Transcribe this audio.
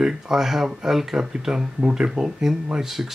I have El Capitan bootable in my